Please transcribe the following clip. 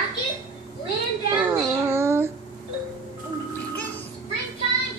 Land down there. Springtime.